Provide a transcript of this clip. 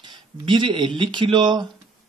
Biri 50 kilo.